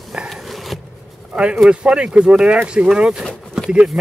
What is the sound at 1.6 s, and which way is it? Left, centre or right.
Speech, centre.